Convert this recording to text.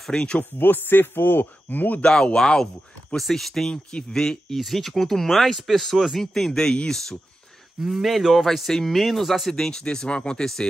Frente ou você for mudar o alvo, vocês têm que ver isso. Gente, quanto mais pessoas entender isso, melhor vai ser e menos acidentes desses vão acontecer.